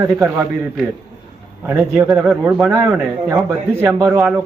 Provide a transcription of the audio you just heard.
નથી કરવા બી રિપેર. અને જે વખત આપણે રોડ બનાવ્યો ને, તેમાં બધી ચેમ્બરો આ લોકો.